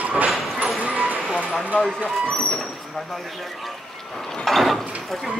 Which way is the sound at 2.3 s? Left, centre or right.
Centre.